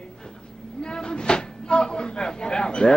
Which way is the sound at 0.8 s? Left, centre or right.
Centre.